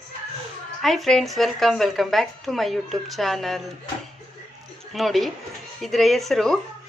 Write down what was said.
Hi friends, welcome back to my YouTube channel. ನೋಡಿ, ಇದರ ಹೆಸರು.